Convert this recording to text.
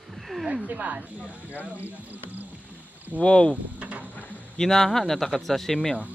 Wow. Ginaha na ta kat sashimi, oh.